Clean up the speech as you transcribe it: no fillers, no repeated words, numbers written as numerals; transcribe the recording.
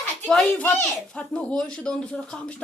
Vay Fatma, Fatma koğuşu da ondan sonra kalkmış.